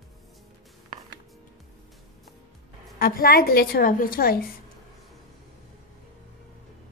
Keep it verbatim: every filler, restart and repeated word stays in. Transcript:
Apply glitter of your choice.